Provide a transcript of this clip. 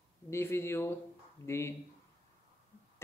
Di video di.